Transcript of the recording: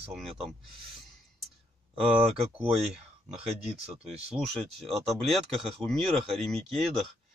Мне там какой находиться, то есть слушать о таблетках, о хумирах, о ремикейдах.